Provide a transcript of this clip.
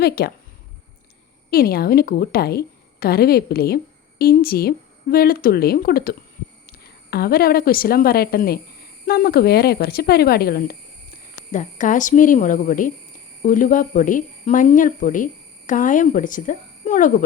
വെക്കാം. ഇനി അവന് കൂട്ടായി കറിവേപ്പിലയും ഇഞ്ചിയും വെളുത്തുള്ളിയും കൊടുത്തു. അവരവിടെ കുശലം പറയട്ടെന്നേ, നമുക്ക് വേറെ കുറച്ച് പരിപാടികളുണ്ട്. കാശ്മീരി മുളക് പൊടി, ഉലുവാപ്പൊടി, മഞ്ഞൾപ്പൊടി, കായം പൊടിച്ചത്, മുളക് പൊടി.